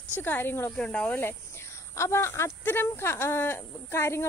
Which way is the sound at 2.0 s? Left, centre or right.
Left.